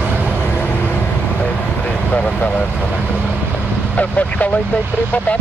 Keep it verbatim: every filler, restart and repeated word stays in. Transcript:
eight three seven seven, Air Portugal eight eight three, boa tarde.